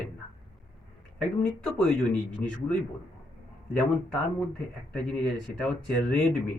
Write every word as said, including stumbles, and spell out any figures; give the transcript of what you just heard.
না, একদম নিত্য প্রয়োজনীয় জিনিসগুলোই বলবো। যেমন তার মধ্যে একটা জিনিস আছে, সেটা হচ্ছে রেড মিট।